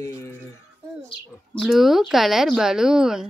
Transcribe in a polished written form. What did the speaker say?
Blue colour balloon.